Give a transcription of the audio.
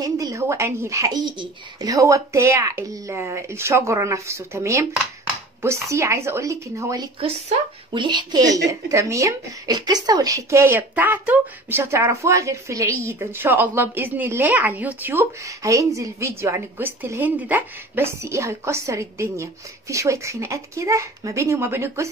الهند اللي هو انهي الحقيقي، اللي هو بتاع الشجرة نفسه، تمام. بصي عايزه اقولك ان هو ليه قصة وليه حكاية، تمام. القصة والحكاية بتاعته مش هتعرفوها غير في العيد ان شاء الله بإذن الله. على اليوتيوب هينزل فيديو عن الجوز الهند ده، بس إيه هيكسر الدنيا. في شوية خناقات كده ما بيني وما بين الجوز.